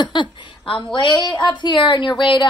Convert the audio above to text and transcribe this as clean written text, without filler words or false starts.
I'm way up here and you're way down.